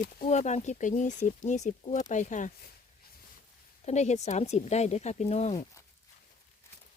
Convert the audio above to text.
10กว่าบางคลิปก็20 20กว่าไปค่ะ ท่านได้เฮ็ด30ได้เด้อค่ะพี่น้อง